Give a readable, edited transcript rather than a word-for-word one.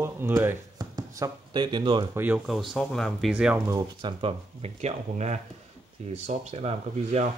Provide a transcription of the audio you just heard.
Người sắp Tết đến rồi có yêu cầu shop làm video mở hộp sản phẩm bánh kẹo của Nga thì shop sẽ làm các video.